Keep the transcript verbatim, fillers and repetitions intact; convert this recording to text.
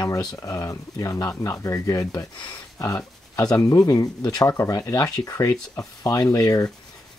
Camera's um, you know, not, not very good, but uh, as I'm moving the charcoal around, it actually creates a fine layer.